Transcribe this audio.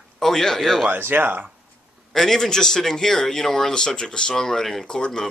Oh, yeah. Ear-wise, yeah. And even just sitting here, you know, we're on the subject of songwriting and chord